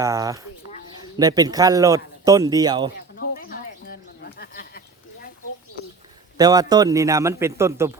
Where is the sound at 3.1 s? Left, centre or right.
Left.